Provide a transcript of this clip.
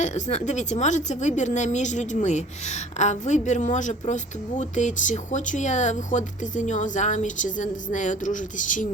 Дивіться, може, це вибір не між людьми, а вибір може просто бути, чи хочу я виходити за нього заміж, чи з нею одружуватись, чи ні.